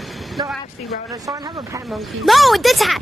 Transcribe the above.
No, actually, bro, does someone have a pet monkey? No, this.